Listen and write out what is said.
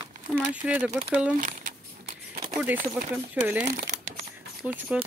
Hemen şuraya da bakalım. Burada ise bakın şöyle bu çikolata.